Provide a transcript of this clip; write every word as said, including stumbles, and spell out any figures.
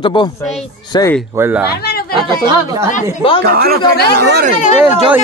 Seis. Seis, hola. Vamos, los tres ganadores. Yo.